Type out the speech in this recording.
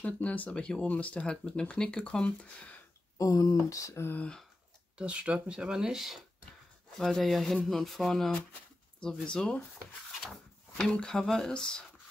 Geschnitten ist, aber hier oben ist der halt mit einem Knick gekommen. Und das stört mich aber nicht, weil der ja hinten und vorne sowieso im Cover ist.